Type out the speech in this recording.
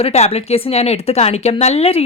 ഒരു tablet case ഞാൻ എടുത്ത് കാണിക്കാം. നല്ല